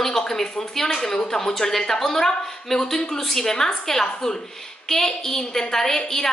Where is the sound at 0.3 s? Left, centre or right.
Centre.